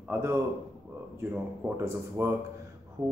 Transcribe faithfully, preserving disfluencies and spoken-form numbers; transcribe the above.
other, uh, you know, quarters of work, who